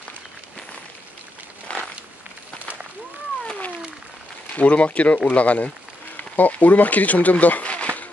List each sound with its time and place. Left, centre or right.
1.7 s a sound: left
3.4 s cat: left
4.6 s speech: left